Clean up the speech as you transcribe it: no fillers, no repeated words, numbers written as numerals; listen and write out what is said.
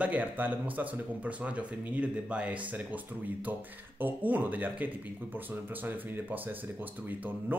Lagertha è la dimostrazione che un personaggio femminile debba essere costruito, o uno degli archetipi in cui un personaggio femminile possa essere costruito.